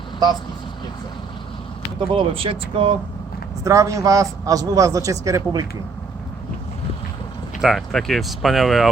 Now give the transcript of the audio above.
TAS 1500. To bylo by všecko. Zdravím vás a zvu vás do České republiky. Tak, takie wspaniałe.